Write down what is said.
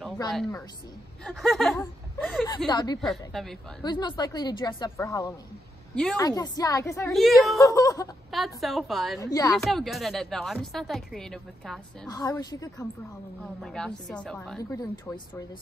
Run Mercy. That would be perfect. That'd be fun. Who's most likely to dress up for Halloween? You. I guess, yeah, I guess I already You. That's so fun. Yeah. You're so good at it though. I'm just not that creative with costumes. Oh, I wish we could come for Halloween. Oh my gosh, it'd be so fun. I think we're doing Toy Story this